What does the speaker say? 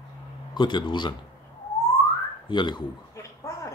Ko ti je dužan? Je li Hugo?